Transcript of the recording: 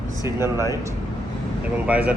Signal light এবং বাইজার।